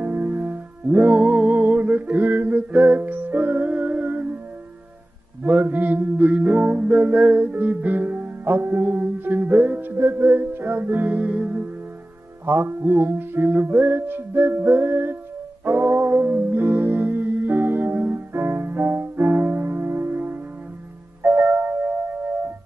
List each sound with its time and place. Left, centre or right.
0.0 s music: right
5.4 s mantra: right
7.2 s music: right
12.4 s music: right
21.4 s music: right